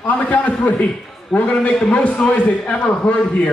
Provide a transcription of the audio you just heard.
On the count of three, we're going to make the most noise they've ever heard here.